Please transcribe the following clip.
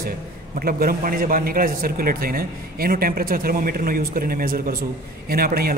છે, મતલબ ગરમ પાણી જે બહાર નીકળે છે સર્ક્યુલેટ થઈને, એનું ટેમ્પરેચર થર્મોમીટરનો યુઝ કરીને મેઝર કરશું. એને આપણે અહીંયા.